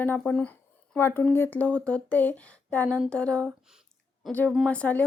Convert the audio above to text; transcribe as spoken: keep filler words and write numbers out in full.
आपण वाटून घेतलं होतं ते, त्यानंतर जे मसाले.